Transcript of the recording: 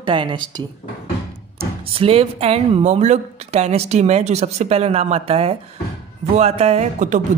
Dynasty. Slave and Mamluk dynasty में जो सबसे पहला नाम आता है वो आता है।